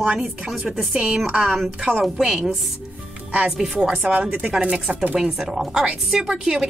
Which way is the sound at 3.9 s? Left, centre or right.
Right.